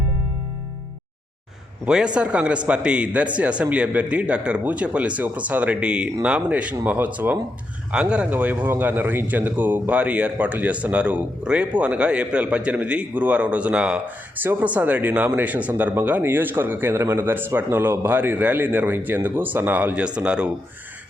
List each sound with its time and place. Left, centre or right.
1.8 s speech: centre